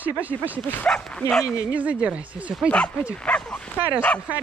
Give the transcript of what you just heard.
Пошли, пошли, пошли, пошли. Не-не-не, не задирайся. Все, пойдем, пойдем. Хорошо, хорошо.